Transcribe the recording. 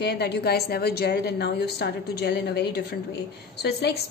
Okay, that you guys never gelled and now you've started to gel in a very different way. So it's like